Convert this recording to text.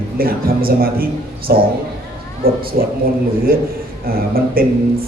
หนึ่งทำสมาธิสอง บทสวดมนต์หรือ มันเป็น